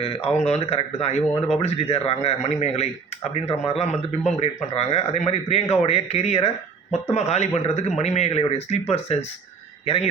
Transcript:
அவங்க வந்து கரெக்டு தான், இவங்க வந்து பப்ளிசிட்டி தேடுறாங்க மணிமேகலை அப்படின்ற மாதிரிலாம் வந்து பிம்பம் கிரியேட் பண்ணுறாங்க. அதே மாதிரி பிரியங்காவுடைய கெரியரை மொத்தமாக காலி பண்ணுறதுக்கு மணிமேகலையுடைய ஸ்லீப்பர் செல்ஸ் இறங்கி.